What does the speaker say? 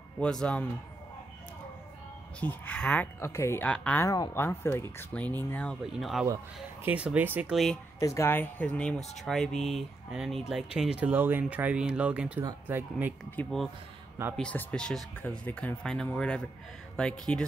Was he hacked? Okay, I don't feel like explaining now, but you know I will. Okay, so basically this guy, his name was Triby, and then he'd like change it to Logan, Triby and Logan to not, like make people not be suspicious because they couldn't find him or whatever. Like he just